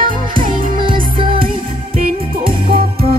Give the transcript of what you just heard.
Hay mưa rơi bên cũ có còn.